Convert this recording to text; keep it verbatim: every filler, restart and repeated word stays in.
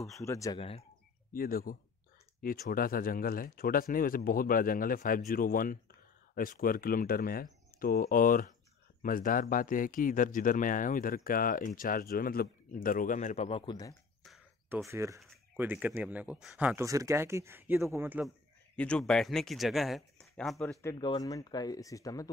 खूबसूरत जगह है। ये देखो, ये छोटा सा जंगल है, छोटा सा नहीं वैसे बहुत बड़ा जंगल है, five zero one square kilometre में है। तो और मज़ेदार बात यह है कि इधर जिधर मैं आया हूँ इधर का इंचार्ज जो है मतलब दरोगा मेरे पापा खुद हैं, तो फिर कोई दिक्कत नहीं अपने को। हाँ, तो फिर क्या है कि ये देखो मतलब ये जो बैठने की जगह है यहाँ पर स्टेट गवर्नमेंट का सिस्टम है। तो।